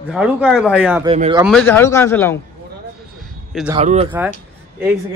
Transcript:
झाड़ू कहाँ है भाई यहाँ पे मेरे? अब मैं झाड़ू कहाँ से लाऊं? ये झाड़ू रखा है, एक सेकंड।